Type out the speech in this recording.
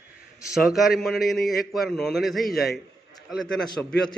સહકારી મંડળીની એકવાર નોંધણી થઈ જાય એટલે તેના સભ્યથી.